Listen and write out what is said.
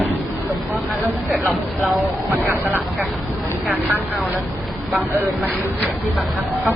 หลวงพ่อคะแล้วถ้าเกิดเราประกาศสลากประกาศมีการตั้งเอาแล้วบังเอิญมันมีเหตุที่บังคับ